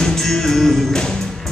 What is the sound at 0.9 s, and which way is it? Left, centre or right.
Music, centre.